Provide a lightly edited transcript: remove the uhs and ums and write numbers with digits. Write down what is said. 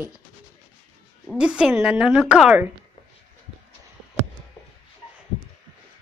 This ain't another car.